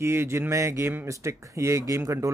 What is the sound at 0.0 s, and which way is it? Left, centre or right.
Speech, right.